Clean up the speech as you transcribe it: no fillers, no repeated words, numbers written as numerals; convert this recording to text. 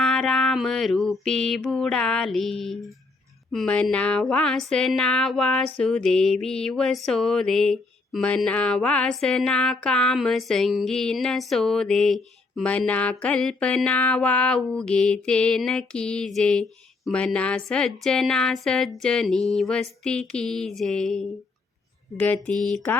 रामरूपी बुडाली. मना वासना वासुदेवी वसोदे, मना वासना कामसंगी नसोदे, मना कल्पना वाऊगे ते न कीजे, मना सज्जना सज्जनी वस्ती कीजे. गती.